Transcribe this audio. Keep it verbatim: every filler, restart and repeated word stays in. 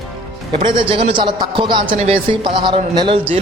ఎప్పుడైతే జగన్ను చాలా తక్కువగా అంచనా వేసి పదహారు నెలలు జైలు.